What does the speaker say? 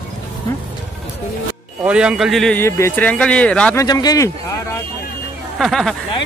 और ये अंकल जी ये बेच रहे हैं। अंकल ये रात में चमकेगी? हाँ, रात में।